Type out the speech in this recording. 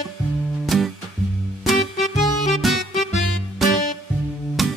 (no speech)